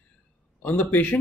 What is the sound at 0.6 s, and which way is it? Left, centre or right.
Speech, left.